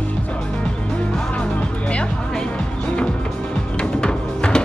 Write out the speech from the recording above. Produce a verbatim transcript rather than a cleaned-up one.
Yeah? Okay.